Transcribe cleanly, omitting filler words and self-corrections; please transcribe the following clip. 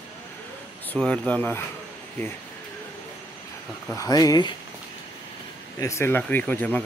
सुअरदाना ये रखा है, ऐसे लकड़ी को जमा।